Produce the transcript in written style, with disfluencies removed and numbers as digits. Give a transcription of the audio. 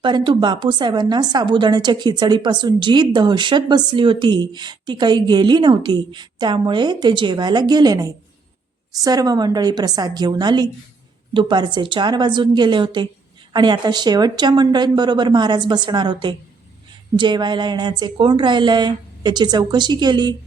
परंतु बापूसाहेबांना साबुदाण्याच्या खिचडीपासून जी दहशत बसली होती ती काही गेली नव्हती, त्यामुळे ते जेवायला गेले नाहीत. सर्व मंडळी प्रसाद घेऊन आली. दुपारचे 4 वाजून गेले होते आणि आता शेवटच्या मंडळींबरोबर महाराज बसणार होते. जेवायला येण्याचे कोण राहिलंय याची चौकशी केली.